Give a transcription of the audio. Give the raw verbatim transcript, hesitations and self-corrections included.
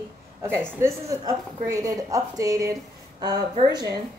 Okay, so this is an upgraded, updated uh, version.